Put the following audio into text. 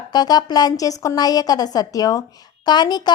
చక్కగా ప్లాన్ చేసుకున్నాయే కదా సత్యం. కానీ.